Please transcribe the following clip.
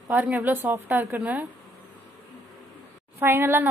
பாருங்கள் எவ்வளோ சாஃப்டாக இருக்குன்னு. ஃபைனலாக.